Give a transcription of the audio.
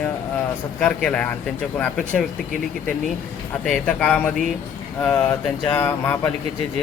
सत्कार केला आहे आणि त्यांच्याकडून अपेक्षा व्यक्त केली की त्यांनी आता येत्या काळामध्ये त्यांच्या महापालिकेचे जे.